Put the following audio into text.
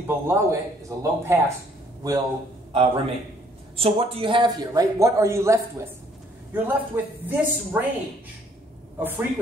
Below it is a low pass will remain. So what do you have here, right? What are you left with? You're left with this range of frequency.